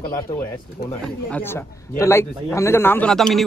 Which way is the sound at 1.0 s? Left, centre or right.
Centre.